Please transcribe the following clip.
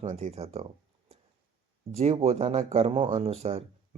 નથી થતો. જીવ પોતાના કર્મો અનુસાર.